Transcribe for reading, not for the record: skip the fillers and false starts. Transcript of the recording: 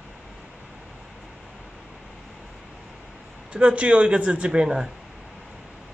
这个最后一个字这边呢。